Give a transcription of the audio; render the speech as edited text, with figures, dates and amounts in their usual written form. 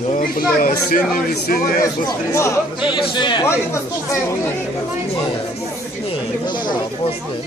Да, бля, осеннее, весеннее обострение. Тише!